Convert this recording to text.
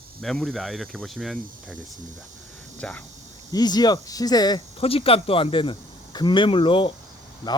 매물이다, 이렇게 보시면 되겠습니다. 자, 이 지역 시세 토지값도 안 되는 급매물로.